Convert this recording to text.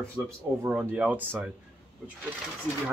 Flips over on the outside, which you can see behind.